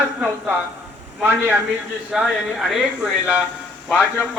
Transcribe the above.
नव्हता. माननीय अमितजी शाह यांनी अनेक वेळेला भाजप.